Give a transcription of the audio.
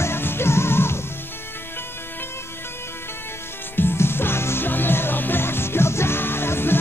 Such a little bitch, girl, dad.